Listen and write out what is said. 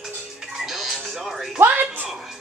No, sorry. What?